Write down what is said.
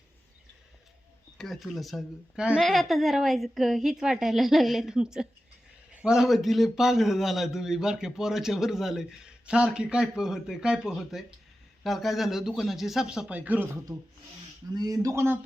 काय तुला सांगू काय? नाही, आता जरा व्हायचं हीच वाटायला लागले तुमचं. मला म्हणतील पागल झाला तुम्ही, बारक्या पोराच्या वर झालंय सारखी, काय प होतंय, काय प होतंय. काल काय झालं, दुकानाची साफसफाई करत होतो आणि दुकानात.